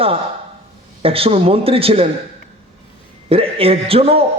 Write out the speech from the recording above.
একসময় মন্ত্রী ছিলেন, এরা একজনও।